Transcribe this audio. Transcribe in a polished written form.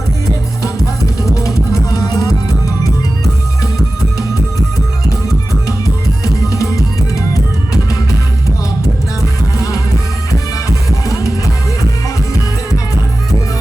ขอบคุณนะ